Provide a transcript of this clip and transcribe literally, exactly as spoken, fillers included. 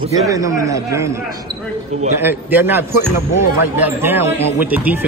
Giving them an advantage. They're not putting the ball right back down on, with the defense.